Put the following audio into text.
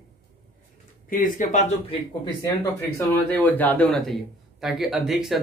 फिर इसके पास जो coefficient of friction होना चाहिए वो ज़्यादा होना चाहिए, ताकि अधिक से।